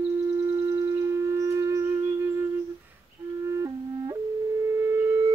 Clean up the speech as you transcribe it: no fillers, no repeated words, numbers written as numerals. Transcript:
(no speech)